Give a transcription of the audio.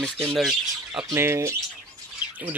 इसके अंदर अपने।